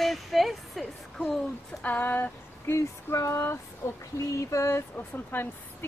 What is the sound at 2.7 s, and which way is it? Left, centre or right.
Speech, left.